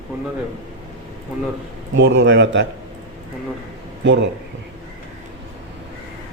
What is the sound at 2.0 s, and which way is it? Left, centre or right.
Speech, right.